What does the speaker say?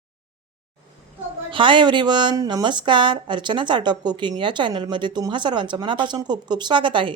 Hi everyone, नमस्कार. अर्चना's art of cooking या चॅनलमध्ये तुम्हा सर्वांचं मनापासून खूप खूप स्वागत आहे.